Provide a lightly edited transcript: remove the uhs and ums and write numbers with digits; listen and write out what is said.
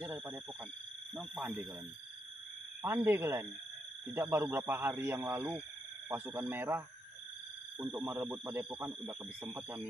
Dari padepokan. Memang pandai kalian. Pandai kalian. Tidak baru berapa hari yang lalu pasukan merah untuk merebut padepokan udah sempat kami.